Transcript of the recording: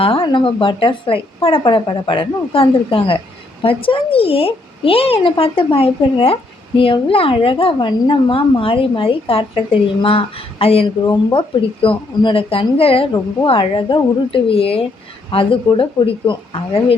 நம்ம பட்டர்ஃப்ளை பட பட பட படன்னு உட்காந்துருக்காங்க. பச்சோந்தியே, ஏன் என்னை பார்த்து பயப்படுற? நீ எவ்வளோ அழகாக வண்ணமாக மாறி மாறி காட்டுற தெரியுமா? அது எனக்கு ரொம்ப பிடிக்கும். உன்னோட கண்களை ரொம்ப அழகாக உருட்டுவியே, அது கூட பிடிக்கும். அதை விட.